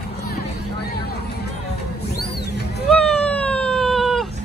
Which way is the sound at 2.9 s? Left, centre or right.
Centre.